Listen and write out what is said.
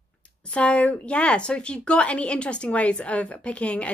So yeah, so if you've got any interesting ways of picking a